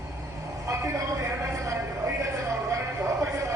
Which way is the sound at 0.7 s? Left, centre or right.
Right.